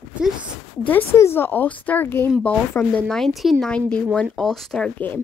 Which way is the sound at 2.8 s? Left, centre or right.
Centre.